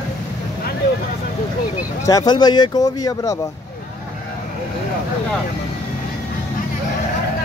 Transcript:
सैफल भाई एक वो भी है भरावा।